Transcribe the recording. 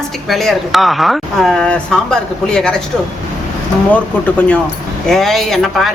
வேலையாக இருக்குது. சாம்பாருக்கு புளியை கரைச்சிட்டு மோர் கூட்டு கொஞ்சம். ஏய் என்ன பாரு.